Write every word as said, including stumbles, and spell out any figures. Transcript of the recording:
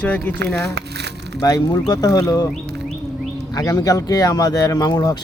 বিষয়ে কিছুই না ভাই, মূল কথা হলো আগামীকালকে আমাদের মামুনুল হক।